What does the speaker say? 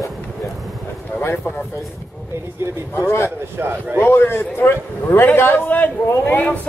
Yeah. All right, right in front of our face. And he's going to be pushed out of the shot, right? Roll it in three. We ready, guys? Rolling.